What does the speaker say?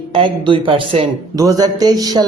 12%। 2023 সালে।